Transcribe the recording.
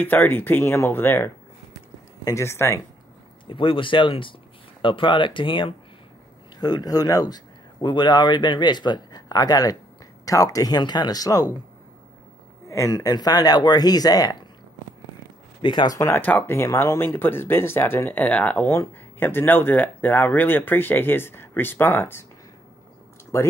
3:30 p.m. over there. And just think, if we were selling a product to him, who knows? We would have already been rich. But I got to talk to him kind of slow and find out where he's at. Because when I talk to him, I don't mean to put his business out there, and I want him to know that I really appreciate his response. But